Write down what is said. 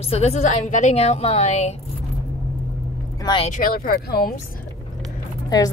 So this is, I'm vetting out my trailer park homes. There's